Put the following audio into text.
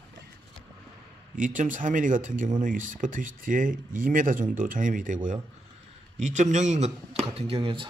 2.4mm 같은 경우는 Whisper Twist에 2m 정도 장입이 되고요. 2.0인 것 같은 경우에는.